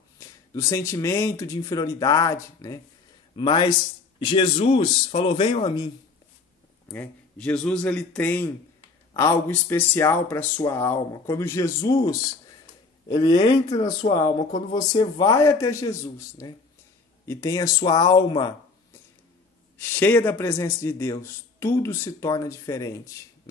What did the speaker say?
Do sentimento de inferioridade, né? Mas Jesus falou: venham a mim, né? Jesus, ele tem algo especial para a sua alma. Quando Jesus, ele entra na sua alma, quando você vai até Jesus, né? E tem a sua alma cheia da presença de Deus, tudo se torna diferente.